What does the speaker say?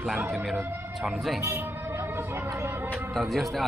Plan थियो मेरो छनु चाहिँ, तर जे होस्।